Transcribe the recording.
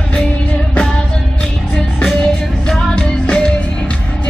About the need to stay inside this cage.